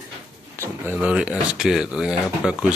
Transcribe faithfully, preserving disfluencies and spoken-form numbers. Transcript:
Centenary S G, telinganya bagus.